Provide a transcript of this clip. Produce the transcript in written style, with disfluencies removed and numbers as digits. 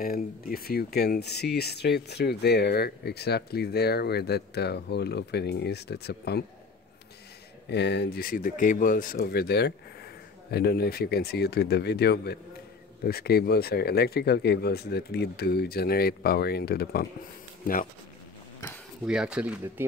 And if you can see straight through there, exactly there where that hole opening is, that's a pump. And you see the cables over there. I don't know if you can see it with the video, but those cables are electrical cables that lead to generate power into the pump. Now, the team